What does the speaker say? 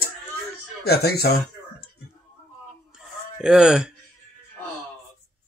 Yeah, I think so. Yeah.